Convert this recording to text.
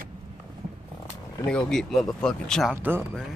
Finna go get motherfucking chopped up, man.